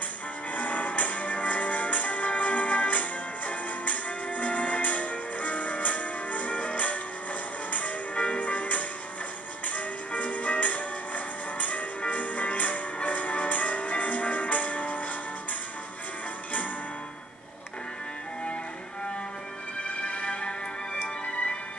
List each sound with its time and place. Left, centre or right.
0.5 s music: left
20.0 s music: left